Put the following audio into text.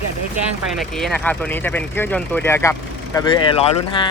อย่างที่แจ้งไปเมื่อกี้นะครับ ตัวนี้จะเป็นเครื่องยนต์ตัวเดียวกับ WA 100รุ่น